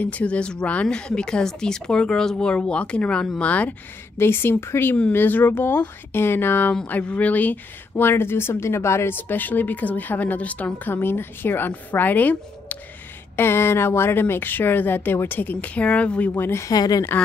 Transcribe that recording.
Into this run because these poor girls were walking around mud. They seemed pretty miserable, and I really wanted to do something about it, especially because we have another storm coming here on Friday, and I wanted to make sure that they were taken care of. We went ahead and